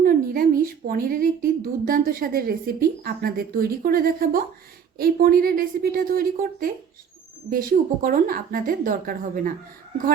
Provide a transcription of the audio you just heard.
নিরামিষ পনিরের একটি দুর্দান্ত স্বাদের রেসিপি আপনাদের তৈরি করে দেখাবো। এই পনিরের রেসিপিটা তৈরি করতে বেশি উপকরণ আপনাদের দরকার হবে না।